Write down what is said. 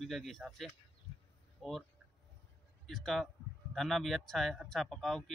बीघे के हिसाब से। और इसका दाना भी अच्छा है, अच्छा पकाव की।